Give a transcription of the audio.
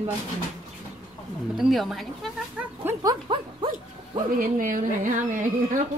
บ่ มันต้องเดี๋ยวมาเนี่ย พุ่น พุ่น พุ่น พุ่น ไปเห็นแมวเลย หาแมวอีกแล้ว